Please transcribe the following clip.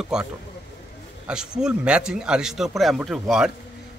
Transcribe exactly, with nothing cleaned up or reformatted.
Cotton আর ফুল matching, আর সুতার উপরে embroidery work.